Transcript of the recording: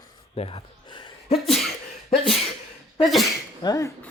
นะครับ